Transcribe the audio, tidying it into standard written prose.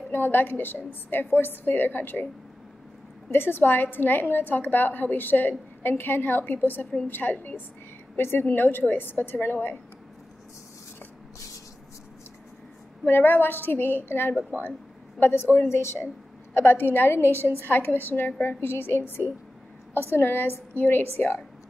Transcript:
And all the bad conditions, they are forced to flee their country. This is why tonight I'm going to talk about how we should and can help people suffering from tragedies, which leaves them no choice but to run away. Whenever I watch TV, an ad would come on about this organization, about the United Nations High Commissioner for Refugees Agency, also known as UNHCR.